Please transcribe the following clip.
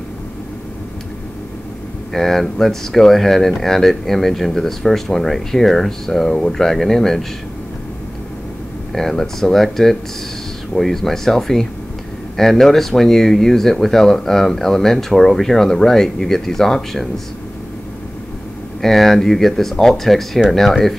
And let's go ahead and add an image into this first one right here. So we'll drag an image and let's select it. We'll use my selfie. And notice when you use it with Elementor, over here on the right, you get these options. And you get this alt text here. Now, if